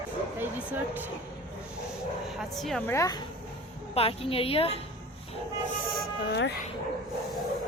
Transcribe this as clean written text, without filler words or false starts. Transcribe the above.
এই রিসর্ট আছি আমরা, পার্কিং এরিয়া। আর।